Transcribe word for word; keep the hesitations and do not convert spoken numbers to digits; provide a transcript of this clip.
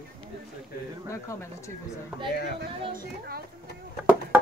No comment, they're too busy.